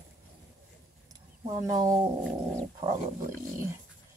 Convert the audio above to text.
Well, no, probably.